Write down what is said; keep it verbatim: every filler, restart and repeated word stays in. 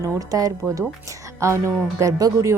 ನೋಡ್ತಾ ಇರ್ಬೋದು, ಅವನು ಗರ್ಭಗುಡಿ.